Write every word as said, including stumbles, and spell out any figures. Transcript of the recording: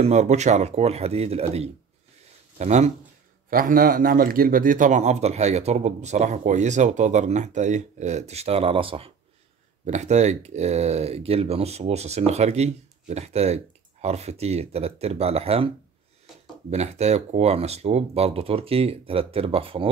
ما يربطش على الكوع الحديد القديم. تمام. فإحنا نعمل الجلبة دي طبعا أفضل حاجة تربط بصراحة كويسة، وتقدر ان انت إيه آه، تشتغل عليها صح. بنحتاج آه، جلبة نص بوصة سن خارجي، بنحتاج حرف تي تلات ارباع لحام، بنحتاج كوع مسلوب برضو تركي تلات ارباع في نص.